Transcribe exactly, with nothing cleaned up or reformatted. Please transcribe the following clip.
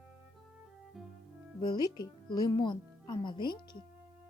Великий лимон, а маленький.